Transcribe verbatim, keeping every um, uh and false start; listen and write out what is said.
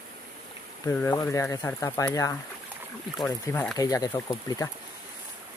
Pero luego habría que saltar para allá y por encima de aquella que son complicadas.